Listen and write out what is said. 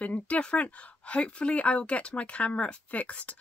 been different. Hopefully I will get my camera fixed.